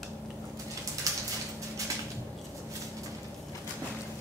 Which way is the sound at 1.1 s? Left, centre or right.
Right.